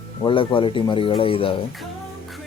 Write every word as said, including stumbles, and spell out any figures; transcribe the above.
ಒಳ್ಳೆ ಕ್ವಾಲಿಟಿ ಮರಿಗಳೇ ಇದ್ದಾವೆ.